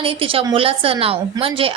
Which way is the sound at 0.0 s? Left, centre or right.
Right.